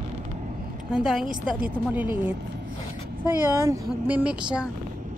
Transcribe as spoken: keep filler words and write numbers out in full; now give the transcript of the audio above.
Ang daming isda dito maliliit. So, ayan, magmi-mix siya.